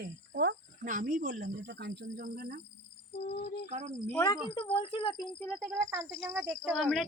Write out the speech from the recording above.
ও না, আমি বললাম যে এটা কাঞ্চনজঙ্ঘা না, কারণ ওরা কিন্তু বলছিল তিনচুলেতে গেলে কাঞ্চনজঙ্ঘা দেখতে আমরা।